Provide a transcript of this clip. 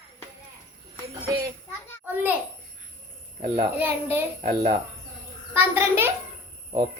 ഒന്ന്. അല്ല. രണ്ട്. അല്ല. 12. ഓക്കെ.